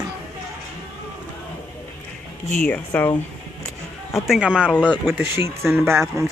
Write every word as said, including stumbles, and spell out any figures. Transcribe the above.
Yeah, so I think I'm out of luck with the sheets in the bathroom.